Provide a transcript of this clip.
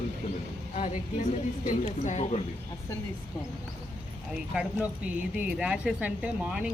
రెగ్యులర్గా తీసుకెళ్తారు సార్. తీసుకోకండి. అస్సలు తీసుకోను. ఈ కడుపు నొప్పి, ఇది ర్యాషెస్ అంటే మార్నింగ్.